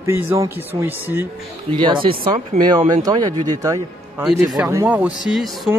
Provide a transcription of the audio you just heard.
Paysans qui sont ici. Il est assez simple, mais en même temps, il y a du détail. Hein, et les fermoirs aussi sont